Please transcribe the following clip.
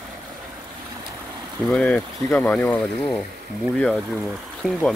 이번에 비가 많이 와가지고 물이 아주 풍부합니다.